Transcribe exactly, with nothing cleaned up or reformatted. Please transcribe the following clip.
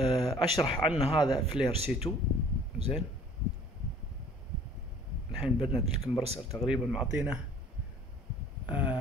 اشرح عنه هذا FLIR سي تو. زين، الحين بند ال compressor تقريبا معطينا.